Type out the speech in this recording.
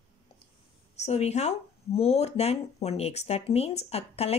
So we have more than one x. That means a